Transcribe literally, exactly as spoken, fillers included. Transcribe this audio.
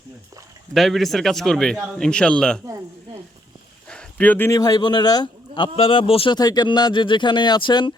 ডায়াবেটিসের কাজ করবে ইনশাল্লাহ। প্রিয় দিনী ভাই বোনেরা, আপনারা বসে থাকেন না, যে যেখানে আছেন।